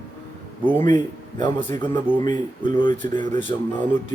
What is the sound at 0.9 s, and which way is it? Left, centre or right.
Speech, centre.